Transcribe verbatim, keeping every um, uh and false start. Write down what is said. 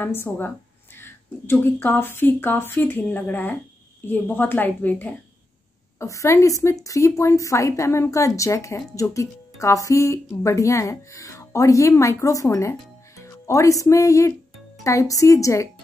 होगा, जो कि काफ़ी काफ़ी थिन लग रहा है। ये बहुत लाइट वेट है। फ्रेंड, इसमें three point five M M का जैक है जो कि काफ़ी बढ़िया है। और ये माइक्रोफोन है और इसमें ये टाइप सी जैक।